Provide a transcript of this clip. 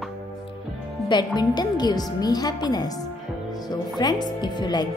Badminton gives me happiness. So friends, if you like